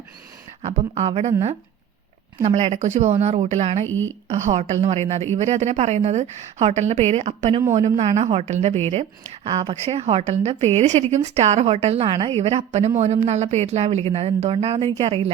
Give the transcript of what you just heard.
അപ്പം അവിടെ നിന്ന് നമ്മൾ ഇടക്കൊച്ചി പോകുന്ന റൂട്ടിലാണ് ഈ ഹോട്ടൽ എന്ന് പറയുന്നത്. ഇവരതിനെ പറയുന്നത് ഹോട്ടലിന്റെ പേര് അപ്പനും മോനും എന്നാണ് ഹോട്ടലിന്റെ പേര്. പക്ഷേ ഹോട്ടലിന്റെ പേര് ശരിക്കും സ്റ്റാർ ഹോട്ടൽ എന്നാണ്. ഇവർ അപ്പനും മോനും എന്നുള്ള പേരിലാണ് വിളിക്കുന്നത്. എന്തുകൊണ്ടാണെന്ന് എനിക്കറിയില്ല.